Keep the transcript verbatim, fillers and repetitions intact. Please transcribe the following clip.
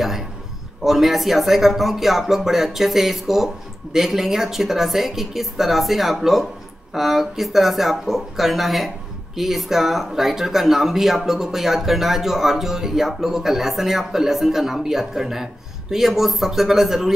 है। और मैं ऐसी आशा करता हूँ कि आप लोग बड़े अच्छे से इसको देख लेंगे अच्छी तरह से कि किस तरह से आप लोग आ, किस तरह से आपको करना है, कि इसका राइटर का नाम भी आप लोगों को याद करना है, जो और जो ये आप लोगों का लेसन है आपका लेसन का नाम भी याद करना है। तो ये बहुत सबसे पहले ज़रूरी।